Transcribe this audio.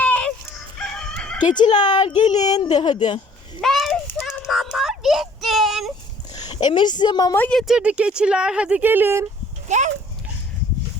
Keçiler gelin de hadi. Ben sana mama gittim. Emir size mama getirdi keçiler. Hadi gelin. Gel.